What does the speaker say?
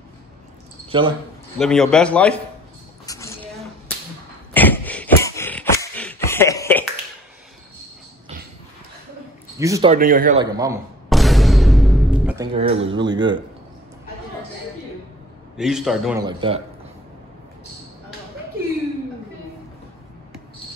Chilling? Living your best life? Yeah. You should start doing your hair like a mama. I think your hair looks really good. I think thank you. Yeah, you should start doing it like that. Oh, thank you. Okay.